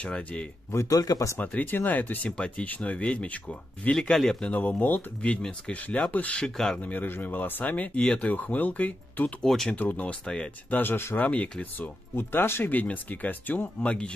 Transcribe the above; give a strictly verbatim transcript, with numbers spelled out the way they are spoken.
Чародеи. Вы только посмотрите на эту симпатичную ведьмочку. Великолепный новый молд ведьминской шляпы с шикарными рыжими волосами и этой ухмылкой тут очень трудно устоять. Даже шрам ей к лицу. У Таши ведьминский костюм, магический.